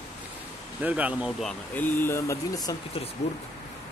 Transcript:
نرجع لموضوعنا. المدينة سان بيترسبورج.